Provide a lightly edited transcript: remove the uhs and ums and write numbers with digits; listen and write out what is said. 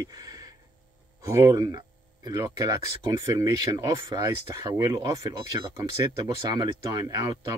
Horn اللي هو الكلاكس confirmation off، عايز تحوله off، ال option رقم 6. بص عمل ال time out.